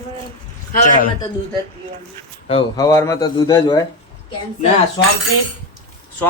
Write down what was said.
સવારમાં તો દૂધ જ પીવાનું. હવ, સવારમાં તો દૂધ જ હોય. કેન્સર. ના, સોમથી.